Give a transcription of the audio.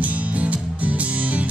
(no speech)